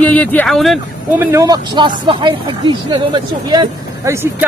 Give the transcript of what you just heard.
i d-iɛawnen, u menhum aqc ɣa ṣṣbeḥ ay lḥegg ijjen d uma Sufyan, ay sikka.